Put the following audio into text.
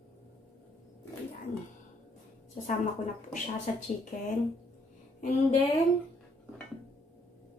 Ayan. Sasama ko na po siya sa chicken. And then,